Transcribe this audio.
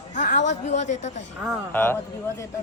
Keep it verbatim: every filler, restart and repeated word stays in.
हा, आवाज बिवाज येतात असे. हा. हा. आवाज बिवाज येतात.